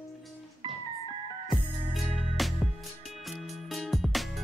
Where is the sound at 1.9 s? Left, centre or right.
Centre.